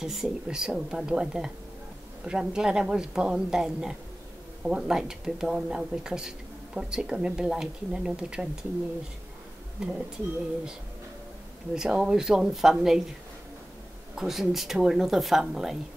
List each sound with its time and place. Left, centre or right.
0.0 s speech: centre
9.8 s speech: centre
11.7 s speech: centre
14.1 s speech: centre